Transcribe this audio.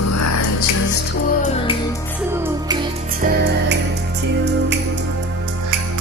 I just wanted to protect you.